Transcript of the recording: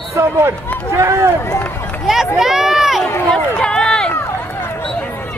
Someone! James! Yes, guys! Yes, guys!